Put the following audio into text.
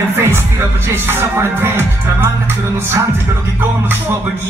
Face 빌어보지 suffering pain. 날 망가뜨려 놓은 상태 그러기 고무 추억을.